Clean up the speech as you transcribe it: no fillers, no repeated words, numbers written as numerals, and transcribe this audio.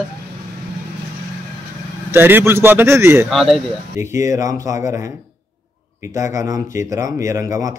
तहरीर पुलिस को आपने दे दी है? हाँ, दे दिया। देखिए, राम सागर हैं, पिता का नाम चेतराम, ये रंगवा।